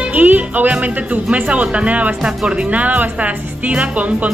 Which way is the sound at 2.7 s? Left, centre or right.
Right.